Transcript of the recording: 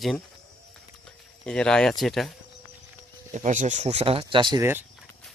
এই যে রায় আছে এটা, এপাশে শসা চাষিদের।